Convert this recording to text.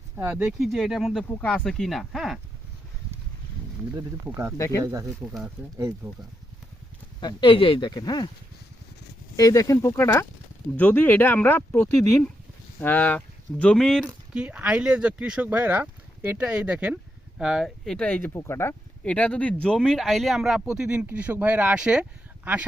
দেখি যে এটার মধ্যে পোকা আছে কি না। হ্যাঁ, এটার ভিতরে পোকা আছে, দেখেন। পেঁয়াজ গাছে পোকা আছে, এই পোকা। এই যে এই দেখেন, হ্যাঁ, এই দেখেন পোকাটা। যদি এটা আমরা প্রতিদিন জমির কি আইলে যে কৃষক ভাইরা, এটা এই দেখেন, এটা এই যে পোকাটা, এটা যদি জমির আইলে আমরা প্রতিদিন কৃষক ভাইরা আসে।